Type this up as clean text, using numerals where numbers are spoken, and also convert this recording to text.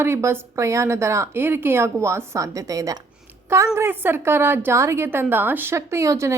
Bus ಪ್ರಯಾಣ ದರ ಏರಿಕೆಯಾಗುವ ಸಾಧ್ಯತೆ ಇದೆ. ಕಾಂಗ್ರೆಸ್ ಸರ್ಕಾರ ಜಾರಿಗೆ ತಂದ ಶಕ್ತಿ ಯೋಜನೆ.